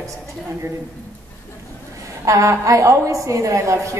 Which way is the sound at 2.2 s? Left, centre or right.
Right.